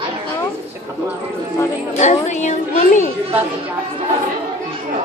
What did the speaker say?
No? Not in the mood? Mommy.